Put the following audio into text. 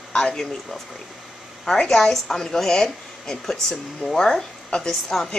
out of your meatloaf gravy. Alright guys, I'm going to go ahead and put some more of this.